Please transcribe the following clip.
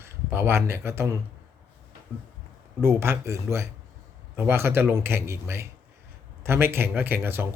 ป๋าวันเนี่ยก็ต้อง ดูพรรคอื่นด้วย เพราะว่าเขาจะลงแข่งอีกไหม ถ้าไม่แข่งก็แข่งกันสอง